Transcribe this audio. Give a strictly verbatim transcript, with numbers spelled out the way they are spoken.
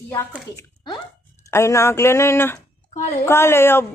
ఈ అక్కకి ఆ? అవి నాకులేనైనా. కాలే. కాలే.